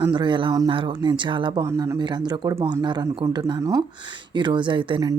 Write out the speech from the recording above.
అందరూ ఎలా ఉన్నారు? నేను చాలా బాగున్నాను. మీరు అందరూ కూడా బాగున్నారు అనుకుంటున్నాను. ఈరోజు అయితేనండి.